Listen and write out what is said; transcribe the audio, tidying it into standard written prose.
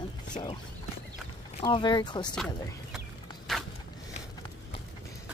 So all very close together.